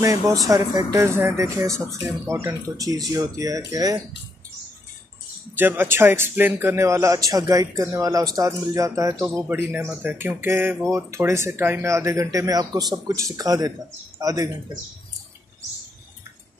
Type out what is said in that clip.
में बहुत सारे फैक्टर्स हैं। देखें, सबसे इम्पोर्टेंट तो चीज़ ये होती है कि जब अच्छा एक्सप्लेन करने वाला, अच्छा गाइड करने वाला उस्ताद मिल जाता है तो वो बड़ी नेमत है, क्योंकि वो थोड़े से टाइम में, आधे घंटे में आपको सब कुछ सिखा देता है, आधे घंटे।